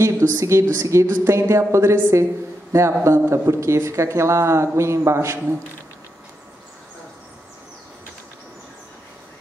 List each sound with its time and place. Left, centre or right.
0.0 s speech: right